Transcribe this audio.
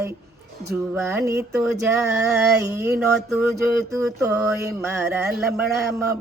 જુવાની તો જાય, નહોતું જોઈતું તોય મારા લમણામાં.